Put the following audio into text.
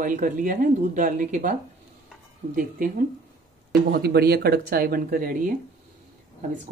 Boil कर लिया है दूध डालने के बाद। देखते हैं हम, बहुत ही बढ़िया कड़क चाय बनकर रेडी है। अब इसको।